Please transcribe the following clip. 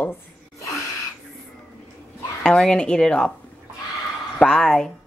And we're going to eat it all. Bye.